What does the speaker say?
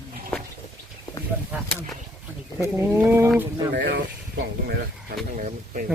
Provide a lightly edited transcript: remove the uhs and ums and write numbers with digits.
ตรงไหนเอากล่องตรงไหนล่ะหันทางไหนมันไป